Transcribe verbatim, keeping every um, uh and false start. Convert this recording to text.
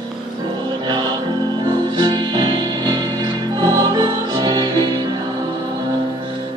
Voda hučí po lužinách.